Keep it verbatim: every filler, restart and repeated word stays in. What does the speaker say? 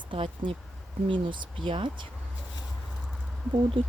Статні мінус п'ять будуть.